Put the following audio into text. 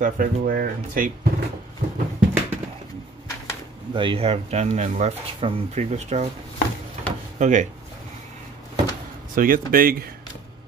Stuff everywhere and tape that you have done and left from previous job. Okay, so you get the big